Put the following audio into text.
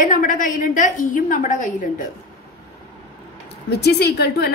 നമ്മുടെ കയ്യിലുണ്ട്, ഇയും നമ്മുടെ കയ്യിലുണ്ട്, which is equal to.